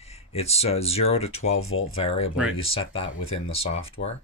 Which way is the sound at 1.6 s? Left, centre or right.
Left.